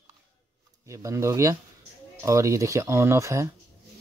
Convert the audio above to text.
ये बंद हो गया। और ये देखिए ऑन ऑफ है।